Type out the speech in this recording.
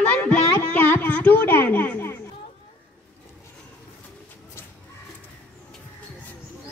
Black cap students.